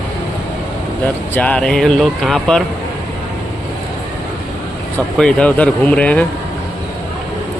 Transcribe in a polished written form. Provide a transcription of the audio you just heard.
इधर जा रहे हैं लोग कहाँ पर, सबको इधर उधर घूम रहे हैं।